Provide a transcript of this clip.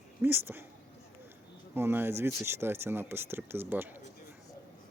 Місто. О, навіть звідси читається напис "Стриптиз-бар".